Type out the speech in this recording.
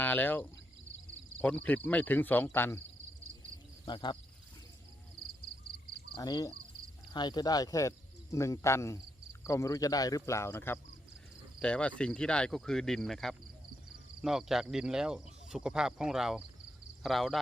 แล้ว ผลผลิตไม่ถึง2 ตัน นะครับ อันนี้ ให้ที่ได้แค่1 ตัน ก็ไม่รู้จะได้หรือเปล่านะครับ แต่ว่าสิ่งที่ได้ก็คือดินนะครับ นอกจากดินแล้วสุขภาพของเรา เราได้